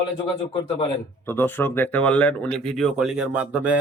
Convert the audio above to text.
যোগাযোগ করতে পারেন। তো দর্শক দেখতে পারলেন, উনি ভিডিও কলিং এর মাধ্যমে।